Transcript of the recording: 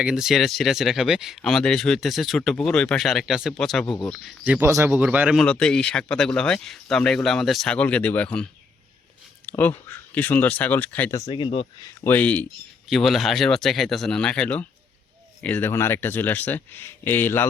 কিন্তু ছেড়ে ছিঁড়ে ছিঁড়ে খাবে। আমাদের এই শরীরতেছে ছোট্ট পুকুর, ওই পাশে আরেকটা আছে পচা পুকুর। যে পচা পুকুর বাইরে মূলত এই শাক পাতাগুলো হয়। তো আমরা এগুলো আমাদের ছাগলকে দেবো এখন। ও কি সুন্দর ছাগল খাইতেছে, কিন্তু ওই কি বলে হাঁসের বাচ্চা খাইতেছে না, না খাইলো। এই যে দেখুন আরেকটা চলে আসছে, এই লাল।